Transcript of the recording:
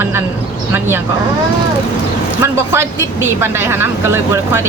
มันอีหยังก็ มันบ่ค่อยติดดีปานใดหั้นนะมันก็เลยบ่ค่อยได้